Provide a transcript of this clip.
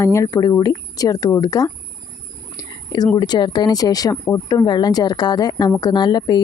മഞ്ഞൾപ്പൊടി കൂടി ചേർത്ത് കൊടുക്കുക. ഇതും കൂടി ചേർത്തതിന് ശേഷം ഒട്ടും വെള്ളം ചേർക്കാതെ നമുക്ക് നല്ല